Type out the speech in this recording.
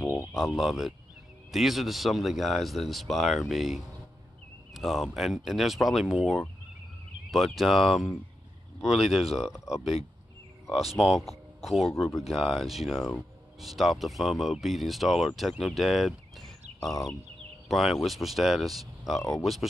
I love it. These are some of the guys that inspire me. And there's probably more, but really there's a small core group of guys, you know, Stop the FOMO, Beating Starlord, Techno Dad, Brian at Whisper Status, or Whisper.